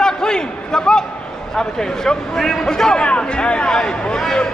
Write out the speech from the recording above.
Clean. Step up. Application. Go. Let's go. Hey, hey.